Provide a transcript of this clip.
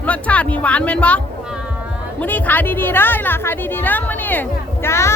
รสชาตินี่หวานแม่นบ่ มื้อนี้ขายดีๆเด้อล่ะขายดีๆเด้อมื้อนี้จ้า